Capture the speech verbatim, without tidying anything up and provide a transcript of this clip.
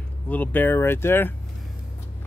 Little bear right there.